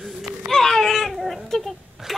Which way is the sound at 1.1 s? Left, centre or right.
Centre.